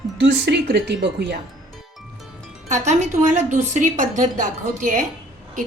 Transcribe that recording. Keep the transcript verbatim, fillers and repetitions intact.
दुसरी कृती बघूया. आता मी तुम्हाला दुसरी पद्धत दाखवते आहे.